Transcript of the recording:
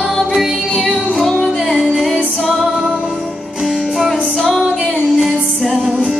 I'll bring you more than a song, for a song in itself.